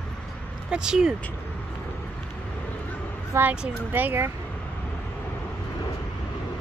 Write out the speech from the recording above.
That's huge. Flag's even bigger.